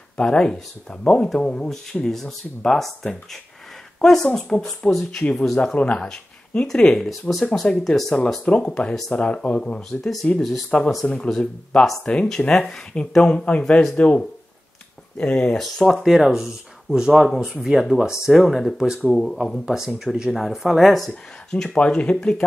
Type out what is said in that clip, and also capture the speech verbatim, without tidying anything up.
Para isso, tá bom? Então, utilizam-se bastante. Quais são os pontos positivos da clonagem? Entre eles, você consegue ter células-tronco para restaurar órgãos e tecidos, isso está avançando inclusive bastante, né? Então, ao invés de eu é, só ter os, os órgãos via doação, né, depois que o, algum paciente originário falece, a gente pode replicar.